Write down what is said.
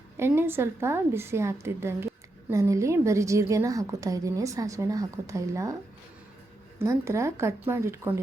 ಎಣ್ಣೆ ಸ್ವಲ್ಪ ಬಿಸಿ ಆಗ್ತಿದ್ದಂಗೆ ನಾನಿಲ್ಲಿ ಬರೀ ಜೀರಿಗೆನ ಹಾಕೋತಾ ಇದ್ದೀನಿ, ಸಾಸಿವೆನ ಹಾಕೋತಾ ಇಲ್ಲ. ನಂತರ ಕಟ್ ಮಾಡಿಟ್ಕೊಂಡಿರೋ.